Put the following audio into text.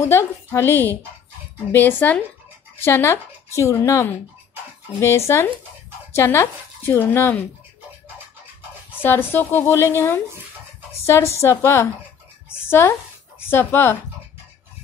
मुदगफली बेसन चनक चूर्णम, बेसन चनक चूर्णम। सरसों को बोलेंगे हम सरसपा, सरसपा।